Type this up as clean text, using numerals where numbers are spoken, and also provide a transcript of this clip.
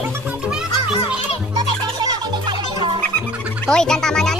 Hoy, dyan tama na.